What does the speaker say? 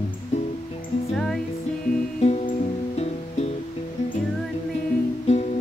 And so you see that you and me.